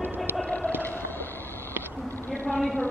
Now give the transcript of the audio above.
Your pony for.